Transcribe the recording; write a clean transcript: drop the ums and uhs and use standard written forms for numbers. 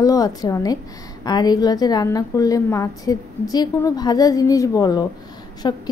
আছে অনেক। আর এগুলাতে রান্না করলে মাছের যে কোনো ভাজা জিনিস বলো সব।